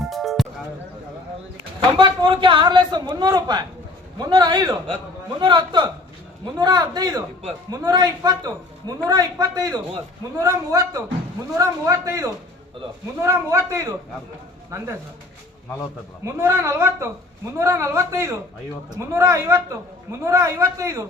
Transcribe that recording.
93ಕ್ಕೆ 6 less 300 ರೂಪಾಯಿ. 305, 310, 315, 320, 325, 330, 335, 335. ನಂದೇ sir. 340, 345, 350, 355.